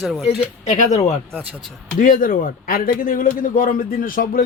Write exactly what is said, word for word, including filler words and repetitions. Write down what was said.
এই যে এক হাজার ওয়াট। আচ্ছা আচ্ছা। দুই হাজার ওয়াট। আর এটা কিন্তু এগুলো কিন্তু গরমের দিনে সবগুলো।